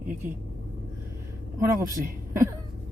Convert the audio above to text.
얘기 허락 없이.